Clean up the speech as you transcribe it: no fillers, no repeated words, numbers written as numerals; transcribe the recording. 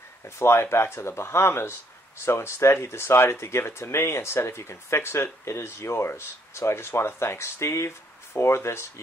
and fly it back to the Bahamas. So instead he decided to give it to me and said, if you can fix it, it is yours. So I just want to thank Steve for this.